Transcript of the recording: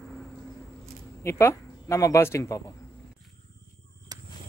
இப்போ நம்ம பர்ஸ்டிங் பார்ப்போம்.